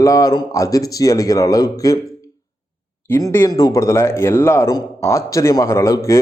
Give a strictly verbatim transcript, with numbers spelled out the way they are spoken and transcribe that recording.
எல்லாரும் அதிர்ச்சி அளிக்கிற அளவுக்கு இந்தியன் டூ படத்தில் எல்லாரும் ஆச்சரியமாகிற அளவுக்கு.